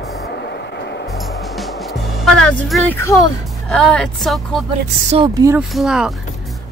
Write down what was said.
Oh, that was really cold. It's so cold, but it's so beautiful out.